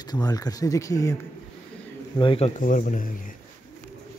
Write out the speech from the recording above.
इस्तेमाल करते हैं। देखिए यहाँ पे लोहे का कवर बनाया गया है।